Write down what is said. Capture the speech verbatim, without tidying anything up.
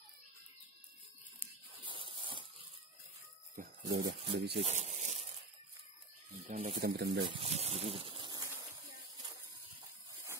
Udah, udah, udah, udah bisa itu. Jangan lagi tambah-tambah. Cukup.